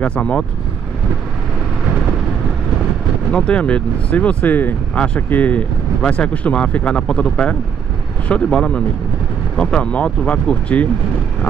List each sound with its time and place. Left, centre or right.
0.0 s speech: centre
3.3 s speech: centre